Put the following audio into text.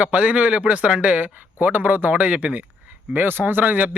15,000 ఎప్పుడు ఇస్తారంటే కూటమి ప్రభుత్వం ఒకటే చెప్పింది, మేము సంవత్సరానికి.